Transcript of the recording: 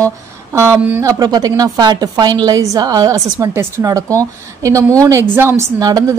அப்புறம் பார்த்தீங்கன்னா fat finalise assessment test நடக்கும். இந்த 3 எக்ஸாம்ஸ் நடந்தது.